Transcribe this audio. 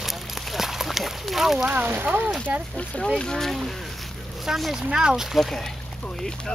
Okay. Oh wow. Oh, that's a big one. It's on his mouth. Okay.